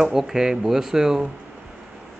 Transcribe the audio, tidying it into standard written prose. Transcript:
오케이. 뭐였어요?